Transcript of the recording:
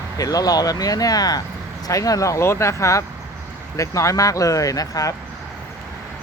เห็นหล่อๆแบบนี้เนี่ยใช้เงินออกรถนะครับ เล็กน้อยมากเลยนะครับ